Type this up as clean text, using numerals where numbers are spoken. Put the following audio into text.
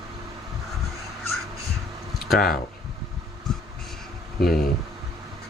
9 1